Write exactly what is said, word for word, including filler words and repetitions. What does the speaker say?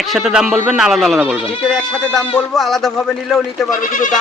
একসাথে দাম বলবেন না আলাদা আলাদা বলবেন? দুইটার একসাথে দাম বলবো, আলাদাভাবে নিলেও নিতে পারবে, কিন্তু।